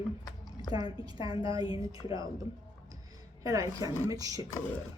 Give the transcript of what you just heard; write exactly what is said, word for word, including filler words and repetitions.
Bir tane, iki tane daha yeni tür aldım. Her ay kendime çiçek alıyorum.